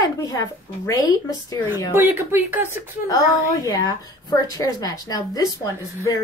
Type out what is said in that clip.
And we have Rey Mysterio. Booyaka, booyaka, 619. Oh, yeah. For a chairs match. Now, this one is very